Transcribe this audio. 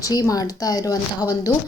ಮಾಡ್ತಾ ಇರುವಂತಹ ಒಂದು.